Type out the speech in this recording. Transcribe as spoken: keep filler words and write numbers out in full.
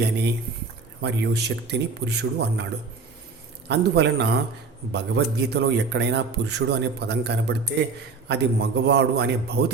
అని మరియు శక్తిని పురుషుడు అన్నాడు. అందువలన భగవద్గీతలో ఎక్కడైనా పురుషుడు అనే పదం కనబడితే అది మగవాడు అనే భౌతిక.